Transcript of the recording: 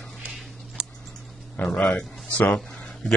All right. So again,